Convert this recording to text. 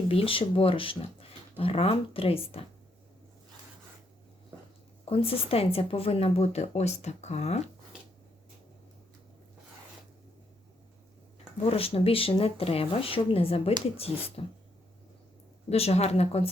Більше борошна, грам 300. Консистенція повинна бути ось така. Борошно більше не треба, щоб не забити тісто. Дуже гарна консистенція.